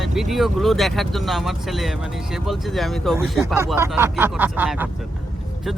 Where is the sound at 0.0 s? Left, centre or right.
Centre.